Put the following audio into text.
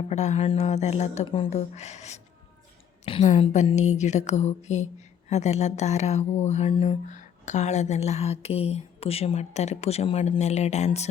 ಪಡ ಹಣ್ಣು ಅದೆಲ್ಲ ತಗೊಂಡು ಬನ್ನಿ ಗಿಡಕ್ಕೆ ಹೋಗಿ ಅದೆಲ್ಲ ದಾರ, ಹೂವು, ಹಣ್ಣು, ಕಾಳು ಅದೆಲ್ಲ ಹಾಕಿ ಪೂಜೆ ಮಾಡ್ತಾರೆ. ಪೂಜೆ ಮಾಡಿದ್ಮೇಲೆ ಡ್ಯಾನ್ಸ್.